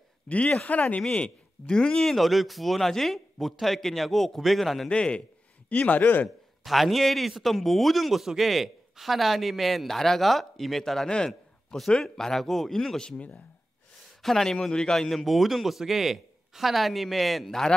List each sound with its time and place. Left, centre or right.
0.3 s speech: centre
1.0 s speech: centre
4.8 s a man's voice: centre
5.7 s speech: left
6.2 s a man's voice: centre
14.2 s speech: centre